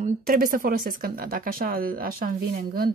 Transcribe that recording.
Trebuie să folosesc, dacă așa îmi vine în gând.